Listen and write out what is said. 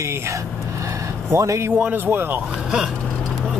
181 as well. Huh.